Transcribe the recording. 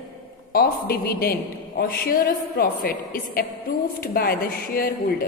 of dividend or share of profit is approved by the shareholder.